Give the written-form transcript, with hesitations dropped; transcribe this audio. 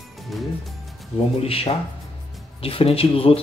Beleza? Vamos lixar. Diferente dos outros.